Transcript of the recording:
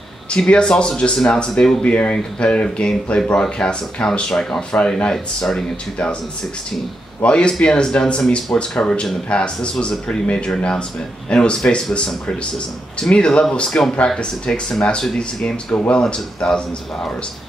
TBS also just announced that they will be airing competitive gameplay broadcasts of Counter-Strike on Friday nights starting in 2016. While ESPN has done some esports coverage in the past, this was a pretty major announcement, and it was faced with some criticism. To me, the level of skill and practice it takes to master these games go well into the thousands of hours.